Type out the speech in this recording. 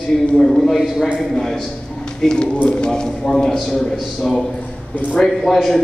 We like to recognize people who have performed that service. So with great pleasure.